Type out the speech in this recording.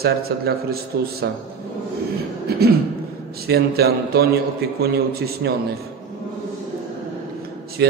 Serca dla Chrystusa. Święty Antoni, opiekunie uciśnionych.